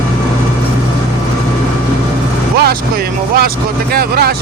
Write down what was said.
Важко йому, важко, таке враження.